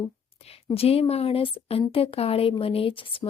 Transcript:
જે માણસ અંતકાળે મને જ સ્મરણ.